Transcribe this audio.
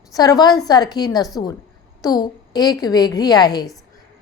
सर्वांसारखी नसून तू एक वेगळी आहेस.